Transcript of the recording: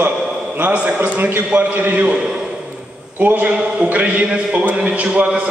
Нас, як представників партії регіонів, кожен українець повинен відчувати себе.